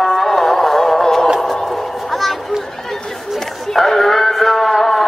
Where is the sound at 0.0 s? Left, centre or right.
Centre.